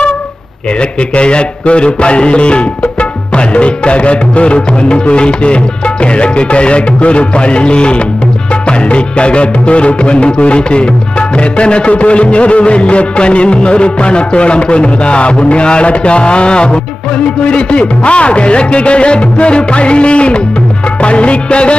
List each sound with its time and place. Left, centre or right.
0.7 s music: left